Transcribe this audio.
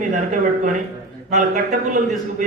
మీద వెనక పెట్టుకొని 4 కట్టెపుల్లలు తీసుకుపోయి.